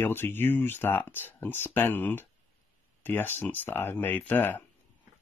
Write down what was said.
Able to use that and spend the essence that I've made there.